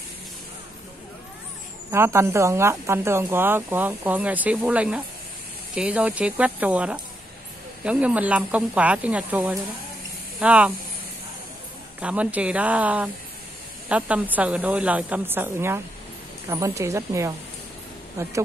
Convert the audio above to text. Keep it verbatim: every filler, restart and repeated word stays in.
Đó, thần tượng á, thần tượng của của của nghệ sĩ Vũ Linh đó. Chị vô chị quét chùa đó, giống như mình làm công quả cho nhà chùa vậy đó, thấy không? Cảm ơn chị đã đã tâm sự đôi lời tâm sự nha. Cảm ơn chị rất nhiều. Và chúc.